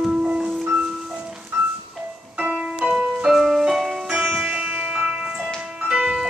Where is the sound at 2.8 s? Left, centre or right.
Centre.